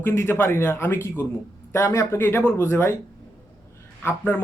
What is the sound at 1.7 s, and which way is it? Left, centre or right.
Speech, left.